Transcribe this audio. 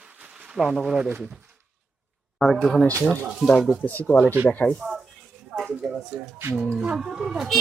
অন্য কোথাও দেখি। আরেক দোকানে এসে ব্যাগ দেখতেছি, কোয়ালিটি দেখাই।